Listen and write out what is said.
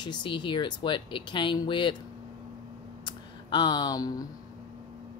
You see here, it's what it came with.